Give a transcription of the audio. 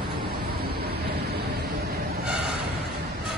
(no speech)